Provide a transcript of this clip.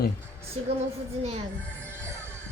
지금은 후진해야겠다.